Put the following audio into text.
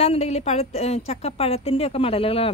അല്ലാന്നുണ്ടെങ്കിൽ ചക്കപ്പഴത്തിന്റെ ഒക്കെ മടലുകളാണ്.